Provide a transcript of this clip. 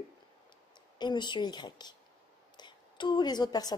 et Monsieur Y. Tous les autres personnages.